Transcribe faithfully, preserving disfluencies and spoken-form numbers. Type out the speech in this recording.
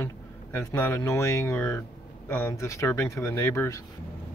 and it's not annoying or um, disturbing to the neighbors.